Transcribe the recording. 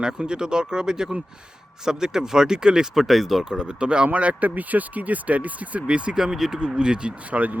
এখন যেটা দরকার হবে যে এখন সাবজেক্টটা ভার্টিক্যাল এক্সপার্টাইজ দরকার হবে। তবে আমার একটা বিশ্বাস কি যে স্ট্যাটিস্টিক্সের বেসিক আমি যেটুকু বুঝেছি সারা জীবন।